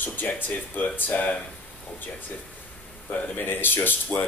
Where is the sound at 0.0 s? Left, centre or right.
Left.